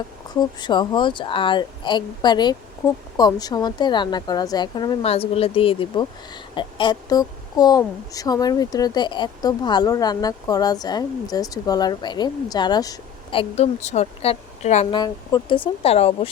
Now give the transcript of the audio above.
খুব সহজ আর একবারে খুব কম সময়তে রান্না করা যায়। এখন আমি মাছগুলো দিয়ে দিব। আর এত কম সময়ের ভিতরে এত ভালো রান্না করা যায়, জাস্ট গলার বাইরে। যারা একদম শর্টকাট রান্না করতেছেন তারা অবশ্যই।